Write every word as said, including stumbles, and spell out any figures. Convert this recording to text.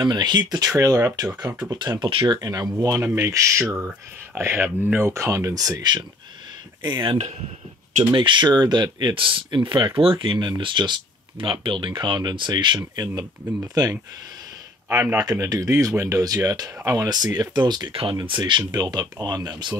I'm gonna heat the trailer up to a comfortable temperature, and I wanna make sure I have no condensation. And to make sure that it's in fact working and it's just not building condensation in the in the thing, I'm not gonna do these windows yet. I wanna see if those get condensation buildup on them. So